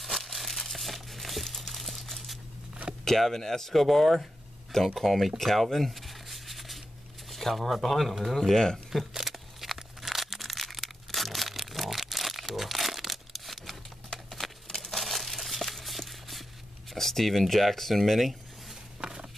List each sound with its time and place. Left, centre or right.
0.0 s crumpling: centre
3.1 s speech: centre
3.7 s speech: centre
5.4 s a sound: centre
7.2 s speech: centre
8.4 s speech: centre
9.1 s a sound: centre
14.3 s crumpling: centre
16.9 s speech: centre
18.9 s a sound: centre